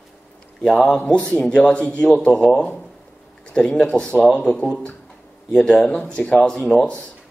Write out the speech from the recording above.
Já musím dělati dílo toho, který mne poslal, dokud je den, přichází noc,